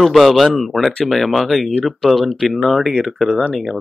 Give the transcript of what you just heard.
உணர்ச்சி மயமாக இருப்பவன் பின்னாடி இருக்கிறது தான் நீங்க.